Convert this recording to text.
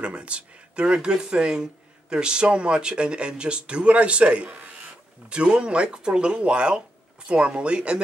Rudiments. They're a good thing. There's so much, and just do what I say. Do them like for a little while, formally, and